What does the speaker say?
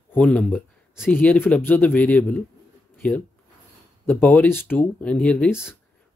Whole number. See here, if you observe the variable here, the power is 2 and here it is